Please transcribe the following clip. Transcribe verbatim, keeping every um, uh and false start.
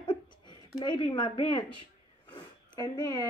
Maybe my bench. And then